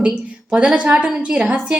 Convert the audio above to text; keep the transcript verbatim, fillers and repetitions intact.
పొదల చాటు నుంచి రహస్యంగా.